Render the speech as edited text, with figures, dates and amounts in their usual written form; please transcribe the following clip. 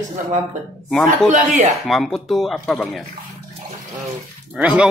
Mamput. Mamput. Satu lagi ya? Mamput tuh apa, Bang ya? Oh. Enggak.